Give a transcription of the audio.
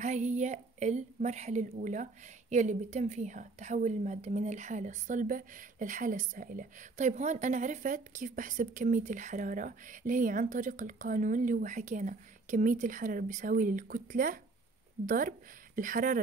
هاي هي المرحلة الأولى يلي بيتم فيها تحول المادة من الحالة الصلبة للحالة السائلة. طيب هون أنا عرفت كيف بحسب كمية الحرارة، اللي هي عن طريق القانون اللي هو حكينا كمية الحرارة بيساوي الكتلة ضرب الحرارة.